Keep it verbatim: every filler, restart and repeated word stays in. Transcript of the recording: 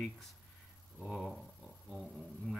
O, o un